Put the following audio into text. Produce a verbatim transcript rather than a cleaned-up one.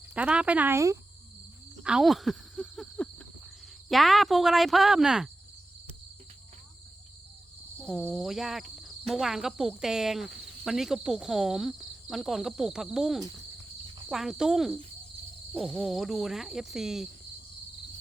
ดาดาไปไหน เอา ยาปลูกอะไรเพิ่มน่ะ โอ้ยาก เมื่อวานก็ปลูกแตง วันนี้ก็ปลูกหอม วันก่อนก็ปลูกผักบุ้ง กวางตุ้ง โอ้โห ดูนะ เอฟ ซี.